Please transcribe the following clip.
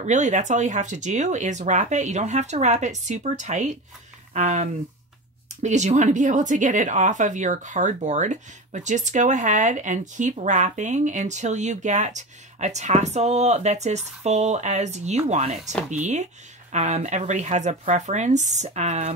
Really, that's all you have to do is wrap it. You don't have to wrap it super tight because you want to be able to get it off of your cardboard, but just go ahead and keep wrapping until you get a tassel that's as full as you want it to be. Everybody has a preference.